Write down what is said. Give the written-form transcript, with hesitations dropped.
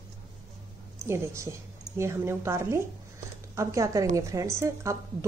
ये देखिए, ये हमने उतार ली। अब क्या करेंगे फ्रेंड्स, अब।